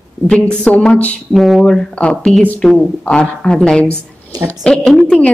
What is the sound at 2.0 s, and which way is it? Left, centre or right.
A woman's voice, centre.